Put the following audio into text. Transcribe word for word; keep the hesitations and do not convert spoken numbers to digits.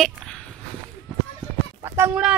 पतंग उड़ा।